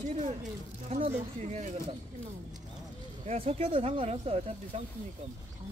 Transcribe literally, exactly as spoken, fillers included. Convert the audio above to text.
씨를 하나도 없이 해야 되겠다. 야, 섞여도 상관없어. 어차피 쌍추니까.